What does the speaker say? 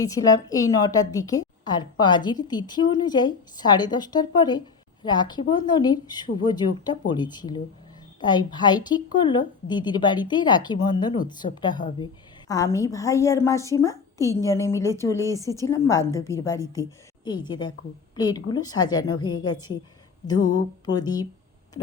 ছিলাম এই 9টার দিকে। আর পাঁজির তিথি অনুযায়ী 10:30টার পরে রাখি বন্ধনের শুভ যোগটা পড়েছিল। তাই ভাই ঠিক করলো দিদির বাড়িতেই রাখি বন্ধন উৎসবটা হবে। আমি, ভাই আর মাসিমা তিনজনে মিলে চলে এসেছিলাম বান্ধবীর বাড়িতে। এই যে দেখো, প্লেটগুলো সাজানো হয়ে গেছে, ধূপ প্রদীপ।